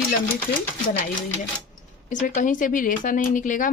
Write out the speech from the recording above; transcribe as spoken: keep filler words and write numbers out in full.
लंबी फ्रिल बनाई हुई है। इसमें कहीं से भी रेशा नहीं निकलेगा।